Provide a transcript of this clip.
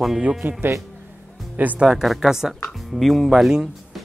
Cuando yo quité esta carcasa, vi un balín.